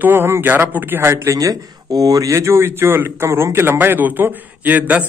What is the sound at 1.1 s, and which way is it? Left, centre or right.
A man's voice, right.